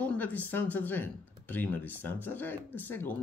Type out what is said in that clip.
Seconda distanza trend, prima distanza trend, seconda.